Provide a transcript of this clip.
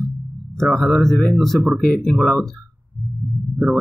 Trabajadores de B, no sé por qué tengo la otra. Pero bueno.